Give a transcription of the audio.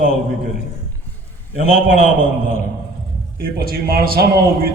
ઊભી કરી, એમાં પણ આ બંધારણ. એ પછી માણસામાં ઊભી.